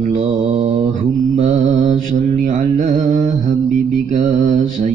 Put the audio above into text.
Allahumma shalli ala habibika.